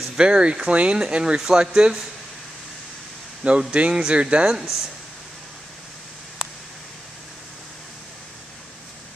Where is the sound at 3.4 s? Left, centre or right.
Centre.